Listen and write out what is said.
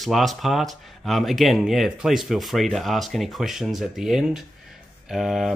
Last part. Again, yeah, please feel free to ask any questions at the end.